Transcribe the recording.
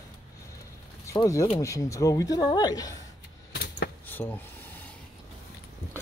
As far as the other machines go, we did all right. So.